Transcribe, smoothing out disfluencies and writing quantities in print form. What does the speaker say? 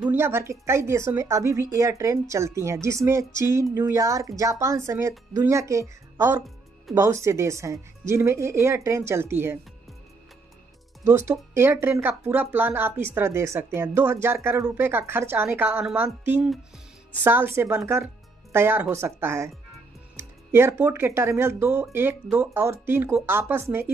दुनिया भर के कई देशों में अभी भी एयर ट्रेन चलती हैं, जिसमें चीन, न्यूयॉर्क, जापान समेत दुनिया के और बहुत से देश हैं जिनमें एयर ट्रेन चलती है। दोस्तों, एयर ट्रेन का पूरा प्लान आप इस तरह देख सकते हैं। 2000 करोड़ रुपए का खर्च आने का अनुमान 3 साल से बनकर तैयार हो सकता है। एयरपोर्ट के टर्मिनल 2, 1, 2 और 3 को आपस में।